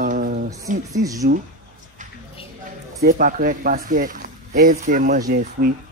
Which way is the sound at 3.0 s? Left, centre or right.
Right.